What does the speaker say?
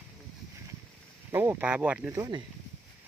โอ้ปลาบอดอยู่ตัวนี่